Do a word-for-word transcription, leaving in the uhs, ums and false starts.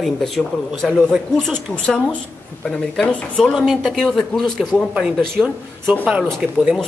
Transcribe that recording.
Inversión, o sea, los recursos que usamos en Panamericanos, solamente aquellos recursos que fueron para inversión son para los que podemos.